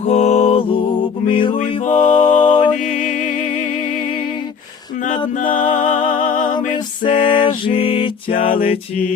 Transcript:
Голуб миру й волі, над нами все життя летів.